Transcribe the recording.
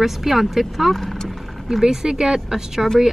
Recipe on TikTok. You basically get a strawberry